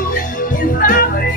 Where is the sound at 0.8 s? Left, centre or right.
Left.